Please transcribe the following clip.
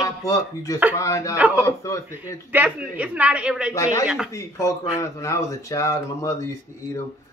Pop up, you just find out all sorts of interesting things. It's not an everyday thing. I used to eat pork rinds when I was a child, and my mother used to eat them.